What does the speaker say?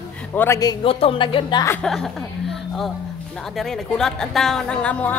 Ora gutom na gyud na. Oh, naa diri naghulat ang taon ang amo.